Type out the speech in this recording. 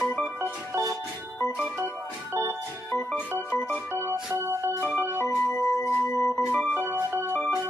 (no speech)